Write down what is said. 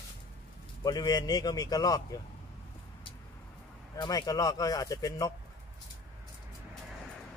บริเวณนี้ก็มีกระรอกอยู่ ถ้าไม่กระรอกก็อาจจะเป็นนก